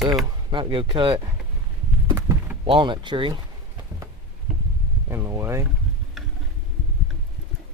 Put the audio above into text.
So, about to go cut walnut tree in the way.